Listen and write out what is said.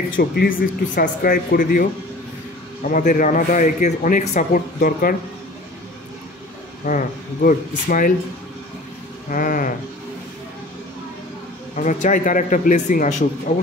দেখছো প্লিজ একটু সাবস্ক্রাইব করে দিও। আমাদের রানাদা একে অনেক সাপোর্ট দরকার। হ্যাঁ, গুড স্মাইল। হ্যাঁ, আমরা চাই তার একটা ব্লেসিং আসুক।